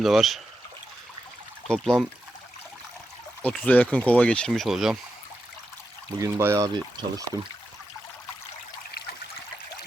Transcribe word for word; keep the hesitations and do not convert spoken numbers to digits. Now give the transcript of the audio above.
De var. Toplam otuza yakın kova geçirmiş olacağım. Bugün bayağı bir çalıştım.